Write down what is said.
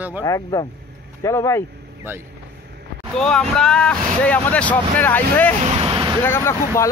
একদম। চলো ভাই। বাই। তো আমরা সেই আমাদের স্বপ্নের হাইওয়ে, যেটাকে আমরা খুব ভালো।